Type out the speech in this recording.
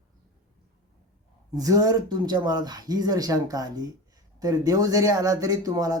जर तुमच्या मनात ही जर शंका आली तर देव जरी आला तरी तुम्हाला.